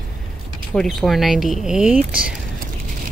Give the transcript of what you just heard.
$44.98.